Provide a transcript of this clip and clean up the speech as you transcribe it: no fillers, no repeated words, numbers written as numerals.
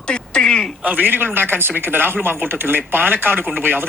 വേരുകൾ ഉണ്ടാക്കാൻ ശ്രമിക്കുന്ന രാഹുൽ മാങ്കൂട്ടത്തിലിനെ പാലക്കാട് കൊണ്ടുപോയി.